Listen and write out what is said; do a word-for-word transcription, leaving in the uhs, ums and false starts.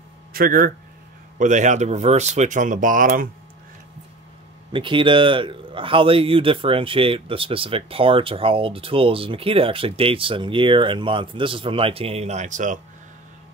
Trigger, where they have the reverse switch on the bottom. Makita, how they you differentiate the specific parts or how old the tool is, is Makita actually dates them year and month, and this is from nineteen eighty-nine, so.